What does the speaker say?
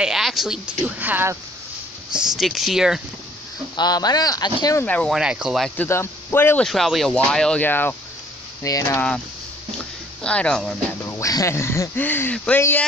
I actually do have sticks here. I can't remember when I collected them, but it was probably a while ago. And I don't remember when. But yeah.